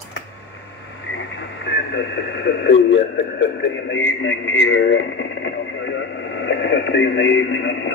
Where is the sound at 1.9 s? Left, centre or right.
Left.